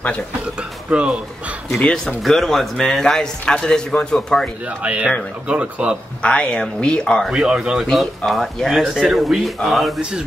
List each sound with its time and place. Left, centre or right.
0.6 s speech: centre
1.8 s speech: centre
4.6 s speech: centre
6.2 s speech: centre
7.2 s speech: centre
7.8 s speech: centre